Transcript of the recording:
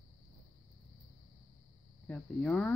Cut the yarn.